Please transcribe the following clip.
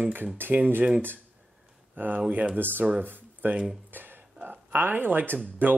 Contingent. We have this sort of thing. I like to build.